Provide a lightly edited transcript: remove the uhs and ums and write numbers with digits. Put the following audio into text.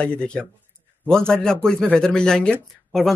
ये देखिए आप, वन साइड आपको इसमें फेदर मिल जाएंगे और वन।